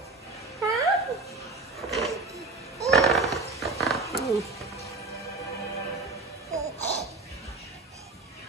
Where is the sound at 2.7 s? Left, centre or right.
Centre.